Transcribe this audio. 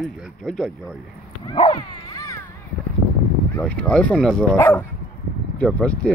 Gleich drei von der Sorte. Ja, was denn?